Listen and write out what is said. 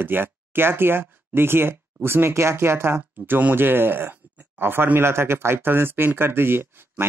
दिया। क्या किया देखिए, उसमें क्या किया था, जो मुझे ऑफर मिला था कि 5000 स्पेंड कर दीजिए, मैंने।